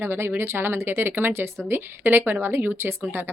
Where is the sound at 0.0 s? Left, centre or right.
Right.